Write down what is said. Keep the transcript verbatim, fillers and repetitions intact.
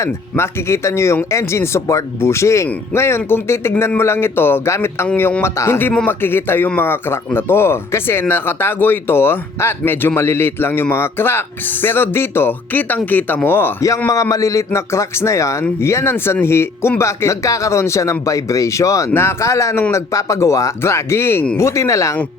Makikita nyo yung engine support bushing. Ngayon, kung titignan mo lang ito gamit ang iyong mata, hindi mo makikita yung mga crack na to. Kasi nakatago ito at medyo maliliit lang yung mga cracks. Pero dito, kitang-kita mo. Yung mga maliliit na cracks na yan, yan ang sanhi kung bakit nagkakaroon siya ng vibration. Na akala nung nagpapagawa, dragging. Buti na lang,